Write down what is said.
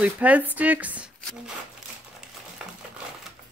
Pez sticks.